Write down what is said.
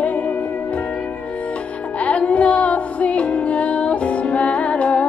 And nothing else matters.